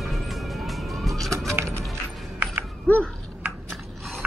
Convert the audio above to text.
Whew.